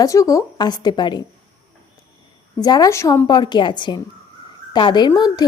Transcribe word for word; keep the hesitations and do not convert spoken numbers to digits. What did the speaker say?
যোগাযোগও আসতে পারে। যারা সম্পর্কে আছেন তাদের মধ্যে।